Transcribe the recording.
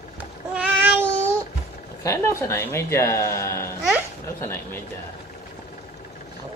Naik. Saya nggak usah naik meja. Hah? Nggak usah naik meja.